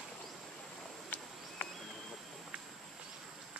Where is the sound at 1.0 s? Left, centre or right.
Left.